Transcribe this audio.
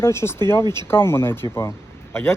Короче, стояв і чекав мене, типа. А я.